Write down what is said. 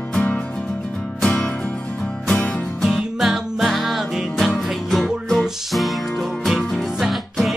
今まで仲よろしくと元気に叫。